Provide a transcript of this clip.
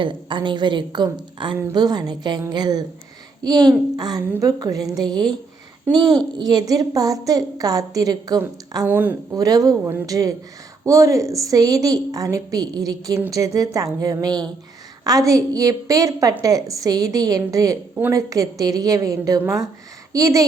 அனைவருக்கும் அன்பு வணக்கங்கள். என் அன்பு குழந்தையே, நீ எதிர்பார்த்து காத்திருக்கும் உன் உறவு ஒன்று ஒரு செய்தி அனுப்பி இருக்கின்றது தங்கமே. அது எப்பேற்பட்ட செய்தி என்று உனக்கு தெரிய வேண்டுமா? இதை.